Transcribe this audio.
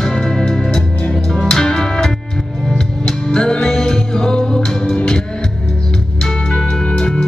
Let me hold the cash.